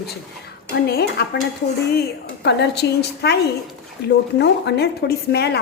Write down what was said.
છે અને આપણને થોડી કલર ચેન્જ થાય લોટનો અને થોડી સ્મેલ.